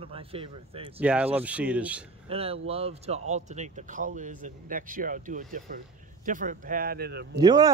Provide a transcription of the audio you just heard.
Of my favorite things. Yeah, I love cedars. Cool. And I love to alternate the colors, and next year I'll do a different pattern and more. You know what I